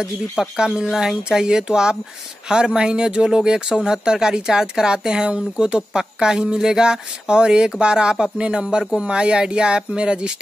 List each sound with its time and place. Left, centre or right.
0.0 s speech: centre